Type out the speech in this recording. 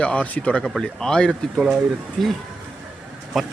RC தொடக்கப்பள்ளி 1910.